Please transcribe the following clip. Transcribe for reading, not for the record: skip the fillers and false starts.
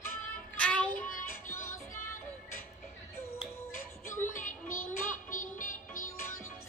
I.